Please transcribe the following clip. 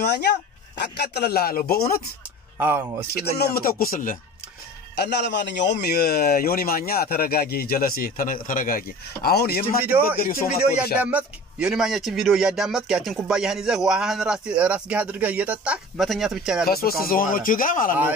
ማኛ አቃጥልልሃለሁ በእውነት። አዎ፣ እሱ ቂጡን ነው የምተኩስልህ። እና ለማንኛውም ዮኒ ማኛ ተረጋጊ፣ ጀለሴ ተረጋጊ። አሁን የማትበገሪው ሰው ቪዲዮ እያዳመጥክ፣ ዮኒ ማኛ፣ ይህችን ቪዲዮ እያዳመጥክ ያችን ኩባያህን ይዘህ ውሃህን ራስጌ አድርገህ እየጠጣህ መተኛት ብቻ ነው ያለብህ ከሶስት ዝሆኖቹ ጋር ማለት ነው።